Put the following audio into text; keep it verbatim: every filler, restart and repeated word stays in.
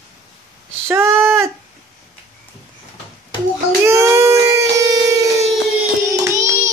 Shoot! Yay!